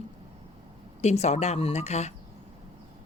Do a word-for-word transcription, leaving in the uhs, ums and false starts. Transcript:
ดินสอดำนะคะ